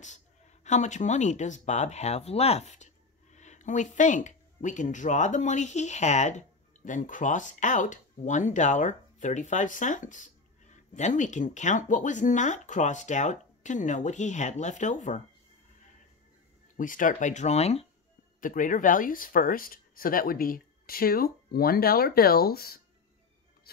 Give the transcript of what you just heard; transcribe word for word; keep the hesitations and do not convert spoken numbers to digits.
How much money does Bob have left? And we think we can draw the money he had, then cross out one dollar thirty-five cents. Then we can count what was not crossed out to know what he had left over. We start by drawing the greater values first, so that would be two one dollar bills.